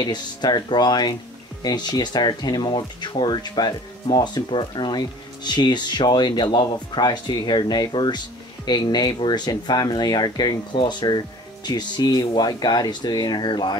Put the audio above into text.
It started growing and she started attending more to church, but most importantly, she is showing the love of Christ to her neighbors, and neighbors and family are getting closer to see what God is doing in her life.